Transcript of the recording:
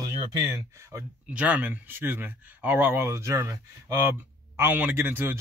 European, or German, excuse me. All Rottweilers are German. I don't want to get into